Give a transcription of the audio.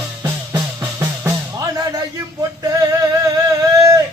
மானடையும் பொட்டே.